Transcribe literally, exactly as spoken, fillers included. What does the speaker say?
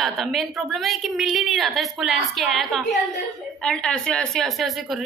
था। Main problem है कि मिल ही नहीं रहा था इसको लेंस के है कहाँ, एंड ऐसे ऐसे ऐसे ऐसे कर।